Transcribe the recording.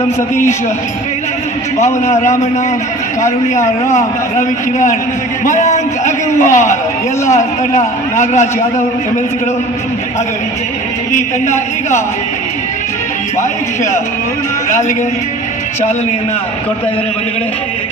ಸತೀಶ್, ಭಾವನಾ ರಾಮಣ್ಣ, ಕಾರುಣ್ಯ ರಾಮ್, ರವಿ ಕಿರಣ್, ಮಯಾಂಕ್ ಅಗರ್ವಾಲ್, ಎಲ್ಲ ತಂಡ, ನಾಗರಾಜ್ ಯಾದವ್ MLCಗಳು, ಹಾಗೆ ಈ ತಂಡ ಈಗ ಬೈಕ್ ರ್ಯಾಲಿಗೆ ಚಾಲನೆಯನ್ನ ಕೊಡ್ತಾ ಇದ್ದಾರೆ ಬಂಧುಗಳೇ.